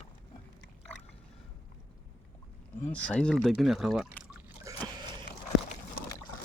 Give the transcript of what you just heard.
సైజులు తగ్గినాయి ఒకరవ్వ.